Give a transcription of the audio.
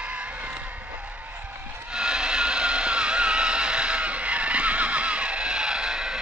(no speech)